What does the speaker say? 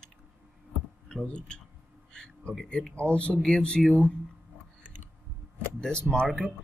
Close it. Okay, it also gives you this markup.